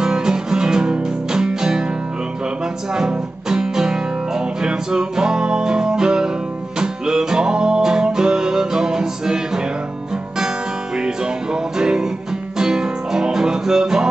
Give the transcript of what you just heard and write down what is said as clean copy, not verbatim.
Un beau matin, on vient au monde, le monde n'en sait rien. Puis on grandit, on recommence.